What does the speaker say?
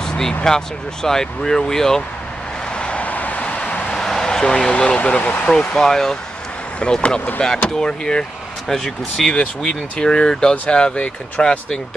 The passenger side rear wheel, showing you a little bit of a profile. Can open up the back door here. As you can see, this wheat interior does have a contrasting